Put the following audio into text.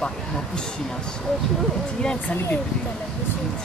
Mo abusua so. Nti yɛnka ne bebree.